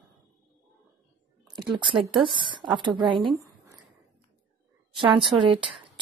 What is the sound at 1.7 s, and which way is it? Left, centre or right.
A woman's voice, centre.